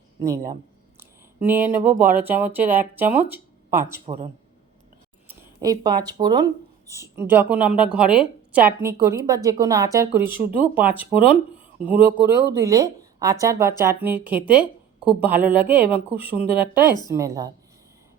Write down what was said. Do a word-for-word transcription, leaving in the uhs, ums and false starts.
নিলাম। নিয়ে নেব বড় চামচের এক চামচ পাঁচ ফোড়ন। এই পাঁচ ফোড়ন যখন আমরা ঘরে চাটনি করি বা যে কোনো আচার করি, শুধু পাঁচ ফোড়ন গুঁড়ো করেও দিলে আচার বা চাটনি খেতে খুব ভালো লাগে এবং খুব সুন্দর একটা স্মেল হয়।